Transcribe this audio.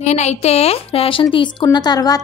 నేనైతే రేషన్ తీసుకున్న తర్వాత.